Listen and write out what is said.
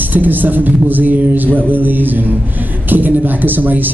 Sticking stuff in people's ears, wet willies, and kicking the back of somebody's.